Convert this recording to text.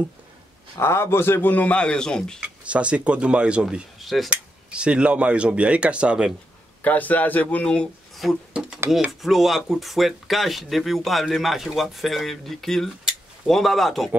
Ah bon, se pou nou mare zonbi. Sa se kòd nou mare zonbi. Se sa. Se la ou mare zonbi a. E kach sa menm? Kach sa se pou nou fout wonfle w a kout fwèt kach, depi ou pa vle mache w ap fè ridikil, ou anba baton.